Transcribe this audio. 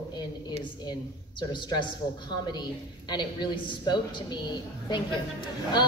In is in sort of stressful comedy, and it really spoke to me. Thank you.